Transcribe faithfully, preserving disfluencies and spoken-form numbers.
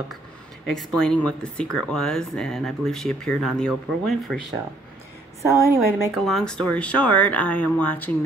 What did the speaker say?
Explaining what the secret was, and I believe she appeared on the Oprah Winfrey Show. So anyway, to make a long story short, I am watching